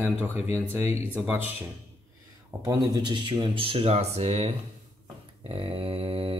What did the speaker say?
Trochę więcej i zobaczcie. Opony wyczyściłem 3 razy.